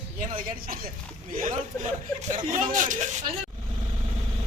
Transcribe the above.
ಏನು ಅಳಗಾಡಿಸಿಲ್ಲ.